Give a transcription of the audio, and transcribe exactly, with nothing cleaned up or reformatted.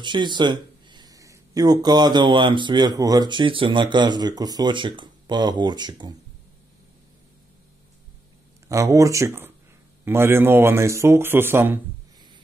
Горчицей и укладываем сверху горчицы на каждый кусочек по огурчику. Огурчик, маринованный с уксусом.